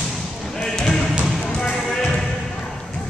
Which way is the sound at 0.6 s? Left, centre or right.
Centre.